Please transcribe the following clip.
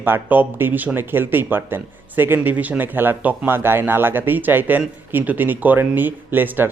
বা টপ ডিভিশনে খেলতেই পারতেন, সেকেন্ড ডিভিশনে খেলার তকমা গায়ে না লাগাতেই চাইতেন, কিন্তু তিনি করেননি। লেস্টার।